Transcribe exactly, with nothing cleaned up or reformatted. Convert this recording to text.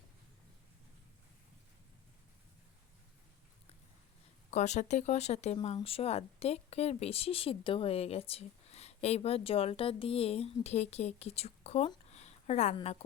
কষাতে কষাতে মাংস অর্ধেকের বেশি সিদ্ধ হয়ে গেছে। এইবার জলটা দিয়ে ঢেকে কিছুক্ষণ রান্না।